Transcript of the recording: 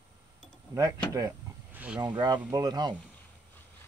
Next step, we're going to drive the bullet home.